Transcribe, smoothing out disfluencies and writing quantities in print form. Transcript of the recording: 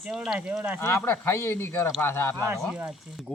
ચેવડા ચેવડા છે. આપણે ખાઈએ નહીં કરે પાછા આટલા તો, હો. સાચી વાત છે.